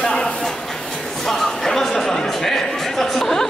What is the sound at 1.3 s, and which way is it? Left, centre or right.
Music, centre.